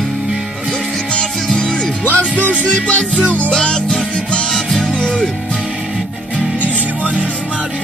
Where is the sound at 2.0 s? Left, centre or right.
Left; by 4.4 s centre.